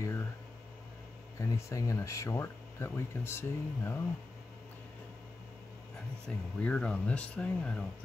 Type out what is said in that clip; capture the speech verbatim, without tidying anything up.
Here, anything in a short that we can see? No. Anything weird on this thing? I don't